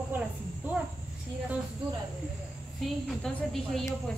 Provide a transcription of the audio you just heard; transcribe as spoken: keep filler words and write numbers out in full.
Poco la cintura. Sí, la entonces, cintura. Sí, entonces dije yo, pues.